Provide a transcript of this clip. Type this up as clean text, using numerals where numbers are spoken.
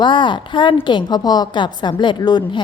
ว่าท่านเก่งพอๆกับสำเร็จลุนแห่